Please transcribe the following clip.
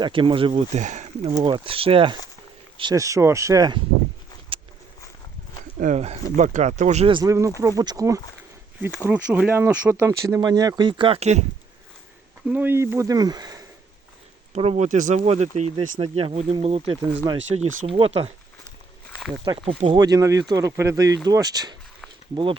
Таке може бути. Вот. Ще що, ще бака теж зливну пробочку відкручу, гляну, що там, чи нема ніякої каки. Ну і будемо пробувати заводити і десь на днях будемо молотити. Не знаю, сьогодні субота. Так по погоді на вівторок передають дощ. Було б.